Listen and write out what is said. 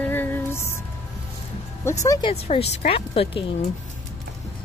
Looks like it's for scrapbooking.